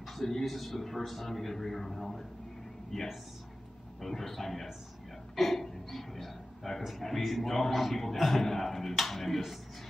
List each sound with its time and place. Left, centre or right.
0.0 s a man's voice: centre
5.3 s a sound: centre
7.2 s a man's voice: centre